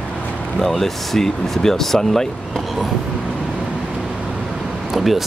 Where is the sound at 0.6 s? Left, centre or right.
Centre.